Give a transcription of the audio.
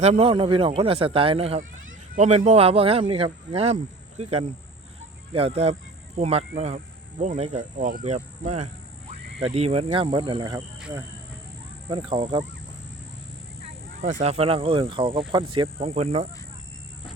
ทำนองเนาะพี่น้องคนละสไตล์เนาะครับบ่แม่นบ่ว่าบ่งามนี่ครับงามคือกัน แล้วแต่ผู้มักเนาะครับวงไหนก็ออกแบบมา ก็ดีหมดงามหมดนั่นแหละครับ มันเข้ากับ ภาษาฝรั่งเขาเอิ้นเข้ากับคอนเซปต์ของเพิ่นเนาะ